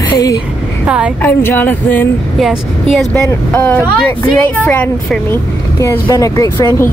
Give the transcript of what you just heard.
Hey. Hi. I'm Jonathan. Yes, he has been a great, great friend for me. He has been a great friend. He